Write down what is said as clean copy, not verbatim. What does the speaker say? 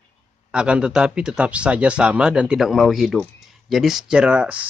Akan tetapi tetap saja sama dan tidak mau hidup. Jadi secara